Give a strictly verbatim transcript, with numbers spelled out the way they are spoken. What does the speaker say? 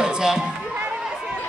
Attack.